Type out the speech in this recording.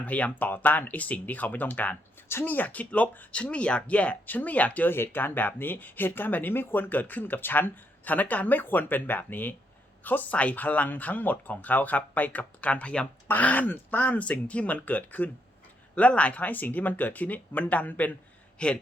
พยายามต่อต้านไอ้สิ่งที่เขาไม่ต้องการ ฉันไม่อยากคิดลบ ฉันไม่อยากแย่ ฉันไม่อยากเจอเหตุการณ์แบบนี้ เหตุการณ์แบบนี้ไม่ควรเกิดขึ้นกับฉัน สถานการณ์ไม่ควรเป็นแบบนี้ เขาใส่พลังทั้งหมดของเขาครับ ไปกับการพยายามต้านสิ่งที่มันเกิดขึ้น และหลายครั้งไอ้สิ่งที่มันเกิดขึ้นนี้มันดันเป็นเหตุ